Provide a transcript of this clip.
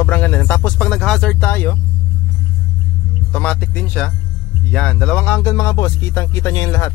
Sobrang ganda. Tapos pag nag-hazard tayo, automatic din siya. Yan, dalawang angle mga boss, kitang-kita nyo yung lahat.